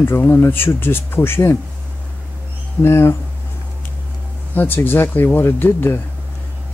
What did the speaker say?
And it should just push in. Now that's exactly what it did do.